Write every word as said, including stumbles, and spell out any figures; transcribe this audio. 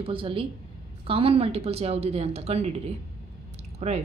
ಮಲ್ಟಿಪಲ್ಸಲ್ಲಿ common multiples ಯಾವುದಿದೆ ಅಂತ ಕಂಡುಹಿಡಿರಿ, right?